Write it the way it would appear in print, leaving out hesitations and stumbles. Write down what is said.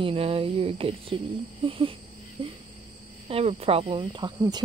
You're a good kitty. I have a problem talking to